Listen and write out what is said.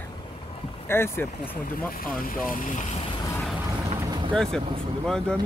Elle s'est profondément endormie. Quand elle s'est profondément endormie,